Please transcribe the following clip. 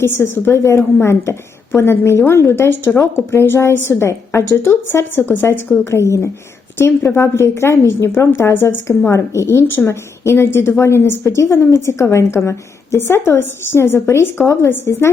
Якісь особливі аргументи. Понад мільйон людей щороку приїжджає сюди, адже тут серце козацької України. Втім, приваблює край між Дніпром та Азовським морем і іншими, іноді доволі несподіваними цікавинками. 10 січня Запорізька область відзначила.